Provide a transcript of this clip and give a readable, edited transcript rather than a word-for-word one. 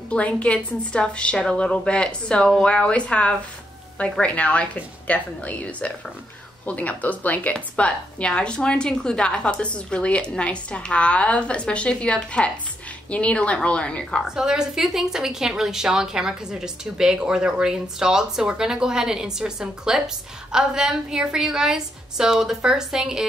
Blankets and stuff shed a little bit, so I always have, like right now, I could definitely use it from holding up those blankets. But yeah, I just wanted to include that. I thought this was really nice to have, especially if you have pets. You need a lint roller in your car. So there's a few things that we can't really show on camera because they're just too big or they're already installed. So we're gonna go ahead and insert some clips of them here for you guys. So the first thing